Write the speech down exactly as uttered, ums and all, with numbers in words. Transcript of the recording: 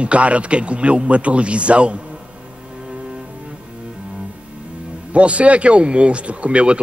Cara de quem comeu uma televisão. Você é que é o monstro que comeu a